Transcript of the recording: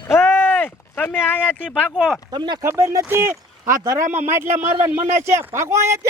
એ તમે અહીંયાથી ભાગો, તમને ખબર નથી આ ધરામાં માટલા મારવાની મનાય છે. ભાગો અહીંયાથી.